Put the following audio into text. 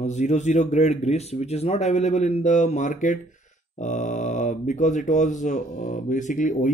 00 grade grease, which is not available in the market because it was basically.